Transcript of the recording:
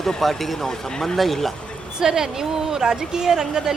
ಪಾರ್ಟಿಗೆ ನಾವು ಸಂಬಂಧ ಇಲ್ಲ. ಸರ್, ನೀವು ರಾಜಕೀಯ ರಂಗದಲ್ಲಿ.